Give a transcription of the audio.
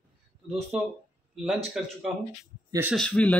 तो दोस्तों लंच कर चुका हूँ, यशस्वी लंच।